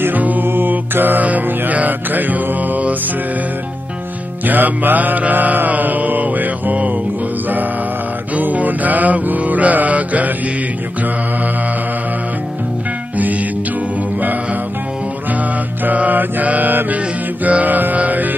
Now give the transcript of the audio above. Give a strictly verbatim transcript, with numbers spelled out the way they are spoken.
Iruka mu myaka yose, nyamara wowe hogoza n'ubu ntabwo uragahinyuka, bituma nkurakanyamibwa.